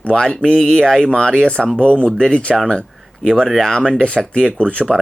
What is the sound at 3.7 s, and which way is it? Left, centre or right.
Speech, centre.